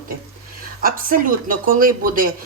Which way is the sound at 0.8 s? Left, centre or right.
Right.